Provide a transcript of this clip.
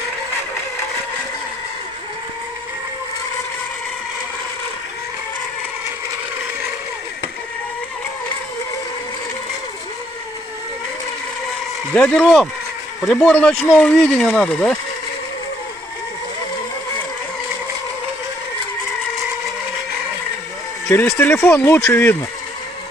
Дядя Ром, прибор ночного видения надо, да? Через телефон лучше видно.